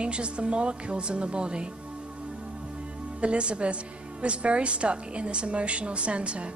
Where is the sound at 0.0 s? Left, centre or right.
Right.